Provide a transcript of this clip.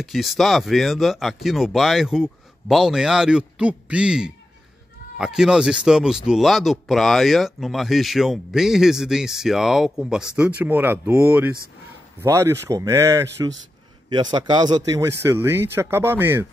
Que está à venda aqui no bairro Balneário Tupi. Aqui nós estamos do lado praia, numa região bem residencial, com bastante moradores, vários comércios, e essa casa tem um excelente acabamento.